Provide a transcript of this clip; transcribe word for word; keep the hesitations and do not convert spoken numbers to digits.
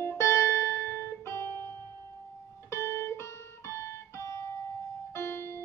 (no speech)